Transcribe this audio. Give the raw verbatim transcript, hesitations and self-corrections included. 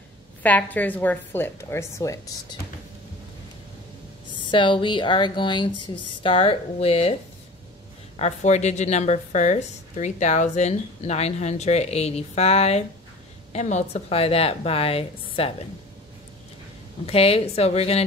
Factors were flipped or switched. So we are going to start with our four-digit number first, three thousand nine hundred eighty-five, and multiply that by seven. Okay, so we're gonna